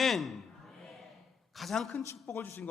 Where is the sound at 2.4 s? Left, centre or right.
Left.